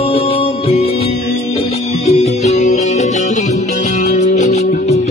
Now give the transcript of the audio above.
(no speech)